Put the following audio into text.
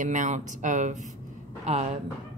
Amount of